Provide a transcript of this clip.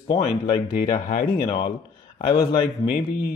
Point, like data hiding and all, I was like, maybe